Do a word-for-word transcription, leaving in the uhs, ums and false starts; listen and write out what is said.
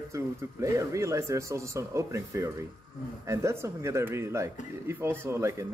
To, to play, I realized there's also some opening theory, mm. and that's something that I really like. If also like in